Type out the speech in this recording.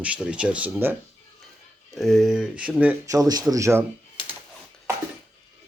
İçerisinde. Şimdi çalıştıracağım.